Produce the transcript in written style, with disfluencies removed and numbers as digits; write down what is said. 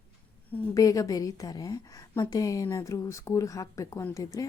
ಬೇಗ ಬೆರೀತಾರೆ. ಮತ್ತು ಏನಾದರೂ ಸ್ಕೂಲ್ಗೆ ಹಾಕಬೇಕು ಅಂತಿದ್ರೆ.